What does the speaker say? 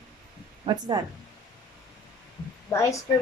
What's that? The ice cream.